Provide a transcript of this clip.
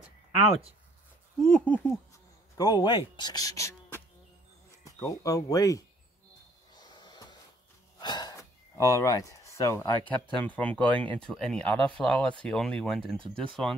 Out! Go away! Go away! Alright, so I kept him from going into any other flowers. He only went into this one.